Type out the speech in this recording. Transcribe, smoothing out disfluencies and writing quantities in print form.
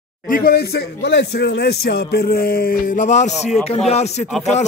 Di qual è il segreto, Alessia, per lavarsi e cambiarsi e truccarsi?